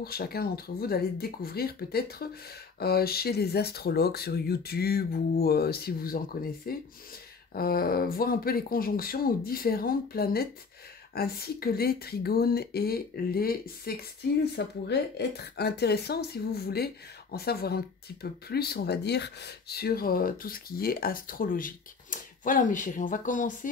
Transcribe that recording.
Chacun d'entre vous d'aller découvrir peut-être chez les astrologues sur YouTube ou si vous en connaissez, voir un peu les conjonctions aux différentes planètes ainsi que les trigones et les sextiles. Ça pourrait être intéressant si vous voulez en savoir un petit peu plus, on va dire, sur tout ce qui est astrologique. Voilà mes chéris, on va commencer.